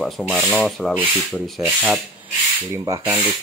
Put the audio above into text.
Pak Sumarno selalu diberi sehat, dilimpahkan.